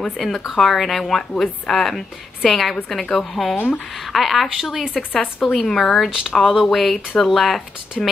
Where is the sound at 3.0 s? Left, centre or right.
Centre.